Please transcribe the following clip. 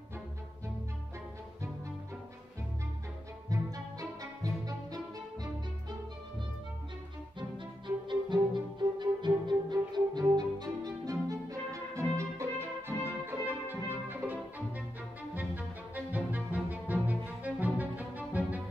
(no speech)